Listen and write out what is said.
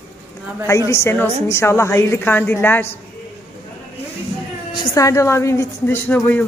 Hayırlı işlerin olsun inşallah. Hayırlı kandiller. Şu Serdal abinin vitrinde şuna bayıldım.